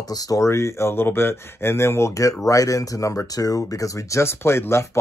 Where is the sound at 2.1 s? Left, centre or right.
Left.